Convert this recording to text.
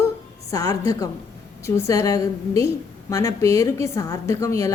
సార్థకం. చూసారా అండి, మన పేరుకి సార్థకం ఎలా.